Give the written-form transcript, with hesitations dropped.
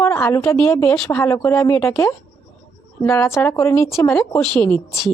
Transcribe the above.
আলুটা দিয়ে বেশ ভালো করে আমি এটাকে নাড়াচাড়া করে নিচ্ছি, মানে কষিয়ে নিচ্ছি।